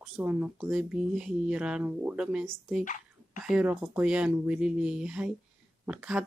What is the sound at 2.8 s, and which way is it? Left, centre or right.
Dog, left.